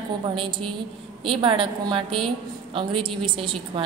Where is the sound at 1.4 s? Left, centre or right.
Right.